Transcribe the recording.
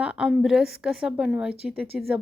आमरस कसा बनवायची त्याची.